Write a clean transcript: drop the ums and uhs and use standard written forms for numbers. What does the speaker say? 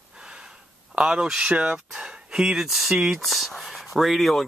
Auto shift, heated seats, radio and